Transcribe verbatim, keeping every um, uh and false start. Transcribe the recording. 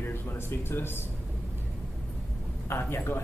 Want to speak to this? Uh, yeah, go ahead.